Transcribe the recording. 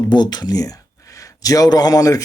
বোধ নিয়ে। জিয়াউর রহমানের।